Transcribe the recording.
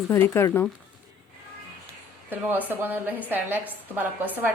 घरी करणं. तर मग असं बनवलं हे सॅलॅक्स. तुम्हाला कसं वाटलं?